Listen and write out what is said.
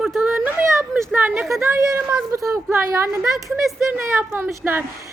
Yumurtalarını mı yapmışlar? Ne kadar yaramaz bu tavuklar ya. Neden kümeslerine yapmamışlar?